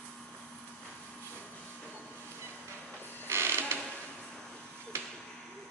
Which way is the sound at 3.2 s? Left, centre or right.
Right.